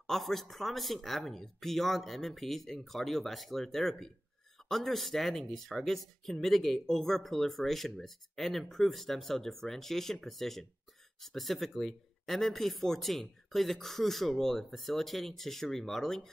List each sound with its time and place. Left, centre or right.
0.0 s speech: centre